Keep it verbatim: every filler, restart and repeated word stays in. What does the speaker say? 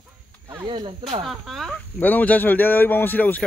Ahí es la entrada. Ajá. Bueno, muchachos, el día de hoy vamos a ir a buscar.